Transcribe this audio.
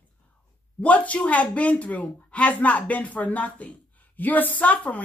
What you have been through has not been for nothing. Your suffering.